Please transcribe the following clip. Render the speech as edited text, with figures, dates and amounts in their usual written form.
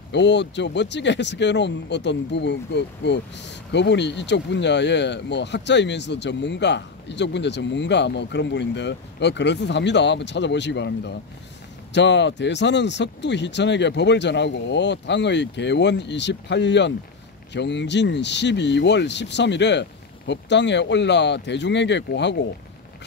요 저 멋지게 해석해 놓은 어떤 부분, 그분이 이쪽 분야의 뭐 학자이면서도 전문가, 이쪽 분야 전문가 뭐 그런 분인데 그럴듯합니다. 한번 찾아보시기 바랍니다. 자, 대사는 석두 희천에게 법을 전하고 당의 개원 28년 경진 12월 13일에 법당에 올라 대중에게 고하고.